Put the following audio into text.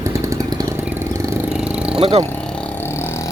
வணக்கம்.